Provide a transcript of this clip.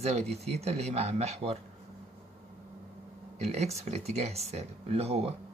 الزاوية دي ثيتا اللي هي مع محور ال X في الاتجاه السالب، اللي هو.